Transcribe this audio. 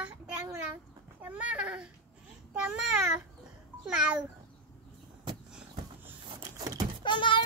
ទាំងឡើងចាំមកចាំមកស្មៅ។